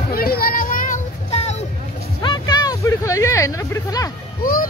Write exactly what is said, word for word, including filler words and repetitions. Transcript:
कहाँ हो बुढी खोला? यो होइन र बुढी खोला?